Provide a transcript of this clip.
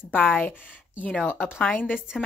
By, you know, applying this to my